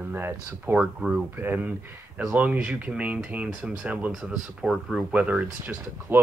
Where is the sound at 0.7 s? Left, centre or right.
Centre.